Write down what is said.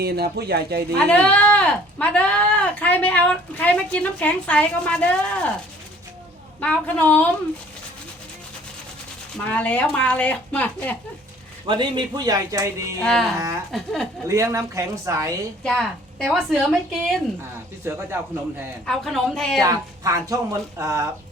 นะผู้ใหญ่ใจดี มาเด้อ มาเด้อ ใครไม่เอา ใครไม่กินน้ำแข็งใสก็มาเด้อ มาเอาขนม มาแล้วมาแล้วมาแล้ว วันนี้มีผู้ใหญ่ใจดีนะฮะเลี้ยงน้ำแข็งใส จ้าแต่ว่าเสือไม่กิน พี่เสือก็จะเอาขนมแทน เอาขนมแทน จากผ่านช่องมัน